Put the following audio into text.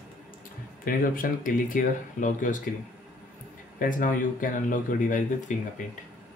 Finish option, click here, lock your screen. Friends, now you can unlock your device with fingerprint.